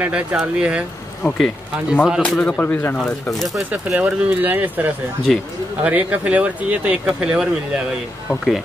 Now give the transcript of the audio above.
है, चार्ली है। ओके, हाँ जी, मात्र 10 रुपये का पर पीस रहने वाला है इसका भी। देखो इसका फ्लेवर भी मिल जाएंगे इस तरह से। जी। अगर एक का फ्लेवर चाहिए तो एक का फ्लेवर मिल जाएगा ये। ओके।